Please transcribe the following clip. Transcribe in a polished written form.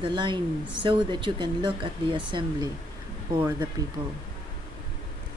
The line so that you can look at the assembly or the people.